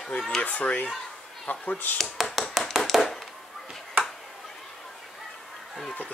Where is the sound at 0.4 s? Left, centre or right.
Left.